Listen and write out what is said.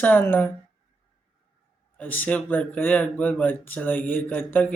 असे प्रकारे अकबर बादशाला ये करता.